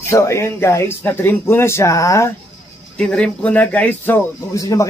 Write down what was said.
So, ayun guys, na-trim ko na siya. Tinrim ko na guys. So, kung gusto niyo.